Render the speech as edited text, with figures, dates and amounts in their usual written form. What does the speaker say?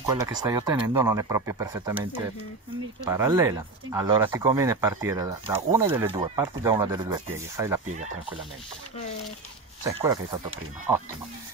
Quella che stai ottenendo non è proprio perfettamente parallela. Allora ti conviene partire da una delle due, parti da una delle due pieghe, fai la piega tranquillamente. Sì, quella che hai fatto prima, ottimo.